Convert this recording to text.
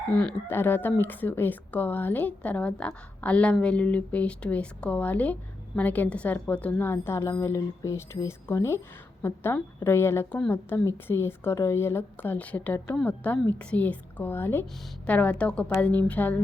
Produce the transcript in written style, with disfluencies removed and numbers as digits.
తర్వాత మిక్స్ వేసుకోవాలి. తర్వాత అల్లం వెల్లుల్లి పేస్ట్ వేసుకోవాలి. మనకి ఎంత సరిపోతుందో అంత అల్లం వెల్లుల్లి పేస్ట్ వేసుకొని మొత్తం రొయ్యలకు మొత్తం మిక్స్ చేసుకో, రొయ్యలకు కలిసేటట్టు మొత్తం మిక్స్ చేసుకోవాలి. తర్వాత ఒక 10 నిమిషాలు.